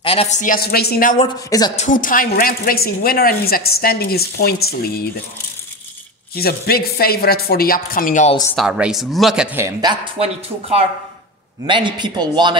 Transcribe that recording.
NFCS Racing Network is a two-time ramp racing winner, and he's extending his points lead. He's a big favorite for the upcoming All-Star race. Look at him. That 22 car, many people want.